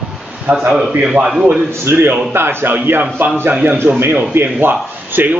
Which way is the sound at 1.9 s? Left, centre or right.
Right.